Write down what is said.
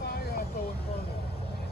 Go in front of.